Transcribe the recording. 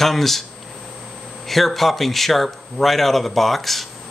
Comes hair popping sharp right out of the box.